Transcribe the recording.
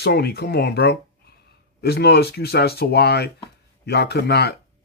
Sony, come on, bro. There's no excuse as to why y'all could not.